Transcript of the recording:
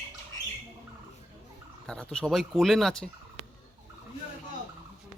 তারা তো সবাই কোলে নাচে।